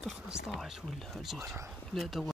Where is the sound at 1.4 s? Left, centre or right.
Right.